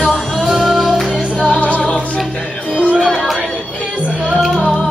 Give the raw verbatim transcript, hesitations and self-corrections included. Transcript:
Hope is gone. Hope is gone.